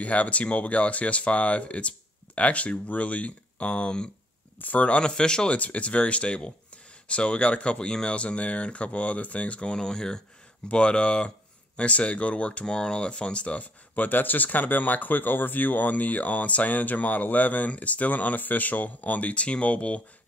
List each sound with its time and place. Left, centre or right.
0.0 s speech: left
4.6 s speech: left
5.5 s speech: left
13.9 s speech: left